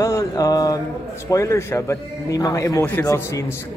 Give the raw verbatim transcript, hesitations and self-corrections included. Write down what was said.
Well, um, spoiler siya, but may mga emotional scenes.